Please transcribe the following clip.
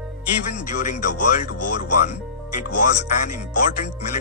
Even during the World War I, it was an important military.